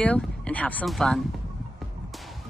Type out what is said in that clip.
And have some fun.